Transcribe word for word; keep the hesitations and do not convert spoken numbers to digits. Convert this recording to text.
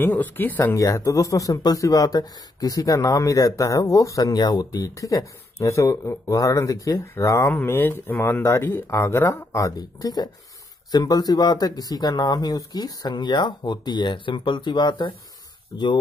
उसकी संज्ञा है। तो दोस्तों सिंपल सी बात है, किसी का नाम ही रहता है वो संज्ञा होती है। ठीक है, जैसे उदाहरण देखिए, राम, मेज, ईमानदारी, आगरा आदि। ठीक है, सिंपल सी बात है, किसी का नाम ही उसकी संज्ञा होती है। सिंपल सी बात है, जो।